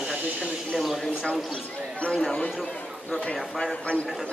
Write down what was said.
Atunci când ușile morului s-au închis. Noi înăuntru, proferi afară, panică totală.